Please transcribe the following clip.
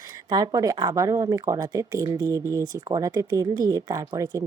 তারপরে আবারও আমি কড়াতে তেল দিয়ে দিয়েছি। কড়াতে তেল দিয়ে তারপরে কিন্তু।